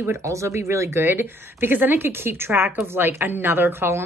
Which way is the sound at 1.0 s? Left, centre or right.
Right.